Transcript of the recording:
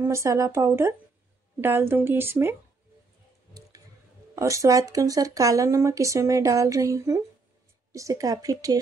मसाला powder डाल दूंगी इसमें और स्वाद के अनुसार काला नमक इसमें मैं डाल रही हूँ, इससे काफ़ी